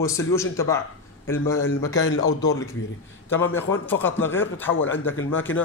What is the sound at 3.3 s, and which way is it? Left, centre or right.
Speech, centre.